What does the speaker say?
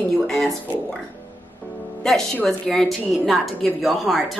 You ask for? That shoe is guaranteed not to give you a hard time.